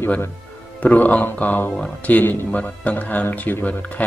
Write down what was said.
វិត ព្រោះអង្គរវត្តជានិមិត្តដង្ហើមជីវិតខេ